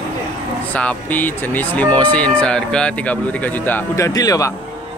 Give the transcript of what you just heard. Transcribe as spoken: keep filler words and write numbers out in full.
Sapi jenis limosin seharga tiga puluh tiga juta. Udah deal ya, Pak?